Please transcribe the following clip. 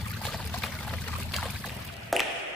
(no speech)